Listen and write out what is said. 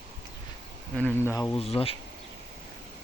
Önünde havuzlar.